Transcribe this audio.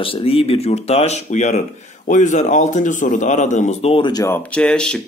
İyi bir yurttaş uyarır. O yüzden 6. soruda aradığımız doğru cevap C şıkkı.